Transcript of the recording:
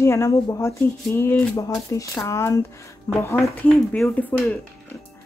है ना वो बहुत ही हील्ड, बहुत ही शांत, बहुत ही ब्यूटीफुल।